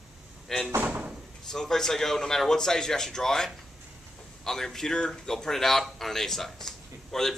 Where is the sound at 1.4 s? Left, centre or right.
Centre.